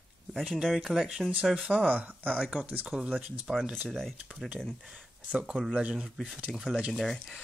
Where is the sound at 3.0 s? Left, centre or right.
Centre.